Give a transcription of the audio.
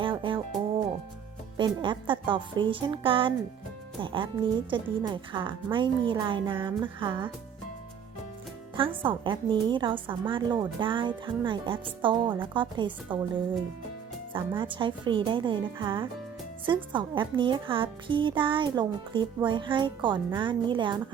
เป็นแอปตัดต่อฟรีเช่นกัน แต่แอปนี้จะดีหน่อยค่ะ ไม่มีลายน้ำนะคะ ทั้ง 2 แอปนี้เราสามารถโหลดได้ทั้งใน App Store และก็ Play Store เลย สามารถใช้ฟรีได้เลยนะคะ ซึ่ง 2 แอปนี้นะคะ พี่ได้ลงคลิปไว้ให้ก่อนหน้านี้แล้วนะคะ